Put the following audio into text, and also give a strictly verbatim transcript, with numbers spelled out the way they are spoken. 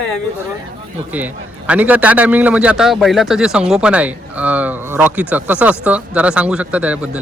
आहे आम्ही सर्व. ओके, आणि का त्या टायमिंगला म्हणजे आता बैलाचं जे संगोपन आहे अं, रॉकीचं कसं असतं, जरा सांगू शकता त्याबद्दल?